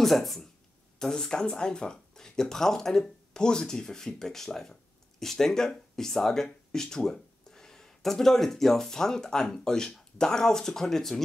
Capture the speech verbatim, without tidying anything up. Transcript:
Umsetzen. Das ist ganz einfach. Ihr braucht eine positive Feedbackschleife. Ich denke, ich sage, ich tue. Das bedeutet, ihr fangt an, Euch darauf zu konditionieren,